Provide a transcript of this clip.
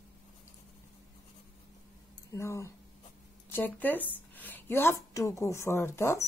Now check this. You have to go for the